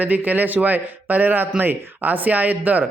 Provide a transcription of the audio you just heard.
खरेदी केल्याशिवाय पर्याय राहत नाही. असे आहेत दर.